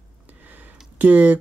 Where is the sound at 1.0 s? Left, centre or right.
Right.